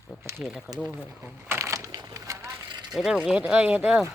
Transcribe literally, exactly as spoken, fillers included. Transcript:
เปิดประเทศแล้วก็ลงเลยของ เฮ็ดเด้อลูกเฮ็ดเอ้ยเฮ็ดเด้อ